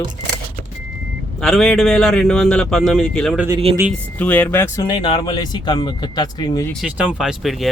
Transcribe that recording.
67,219 kilometre తిరిగింది. Two air bags ఉన్నాయి. Normal AC, touch screen music system, 5 speed gear.